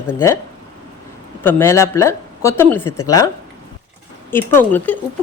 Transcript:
இப்போ மேலாப்பில் கொத்தமல்லி சேர்த்துக்கலாம். இப்போ உங்களுக்கு உப்பு.